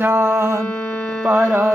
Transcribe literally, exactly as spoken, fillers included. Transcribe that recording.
Para.